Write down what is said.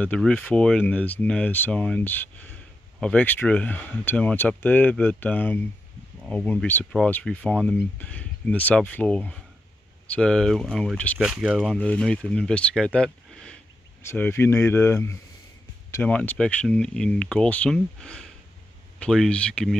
The roof void, and there's no signs of extra termites up there, but I wouldn't be surprised if we find them in the subfloor. So we're just about to go underneath and investigate that. So if you need a termite inspection in Galston, please give me